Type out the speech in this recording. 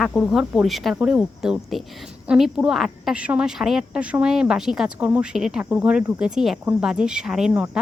ঠাকুরঘর পরিষ্কার করে উঠতে উঠতে। আমি পুরো 8টার সময়, 8:30টার সময় বাসি কাজকর্ম সেরে ঠাকুর ঘরে ঢুকেছি। এখন বাজে 9:30।